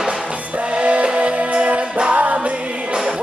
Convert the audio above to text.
Stand by me.